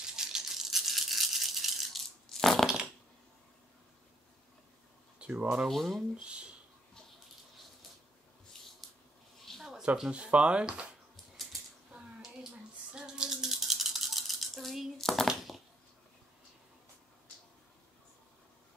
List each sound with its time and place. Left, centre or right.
0.0 s toothbrush: centre
2.2 s crushing: centre
2.6 s a sound: centre
5.2 s speech: right
5.7 s speech: centre
6.2 s speech: centre
8.5 s squish: centre
9.6 s a sound: centre
9.9 s speech: centre
12.9 s rattle: centre
15.2 s a sound: centre